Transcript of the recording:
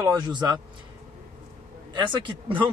Veloz de usar. Essa aqui não.